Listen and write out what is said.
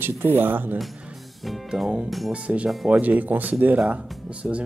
Titular, né? Então você já pode aí considerar os seus